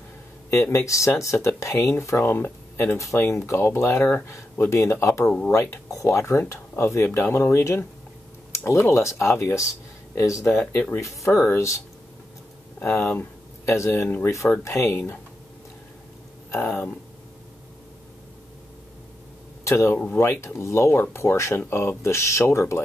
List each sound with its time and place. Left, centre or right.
0.5 s speech: left
2.3 s speech: left
3.0 s speech: left
5.2 s speech: centre
5.5 s speech: left
10.6 s speech: centre
11.0 s speech: left
12.7 s speech: left
13.7 s speech: left
19.6 s speech: left